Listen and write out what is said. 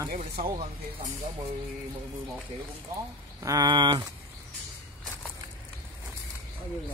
Nếu mà nó xấu hơn thì tầm có 10, 11 triệu cũng có. À.